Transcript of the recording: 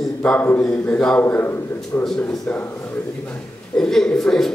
Il babbo di Laura, il professorista, e lì.